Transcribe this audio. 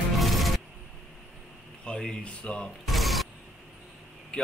भाई साहब।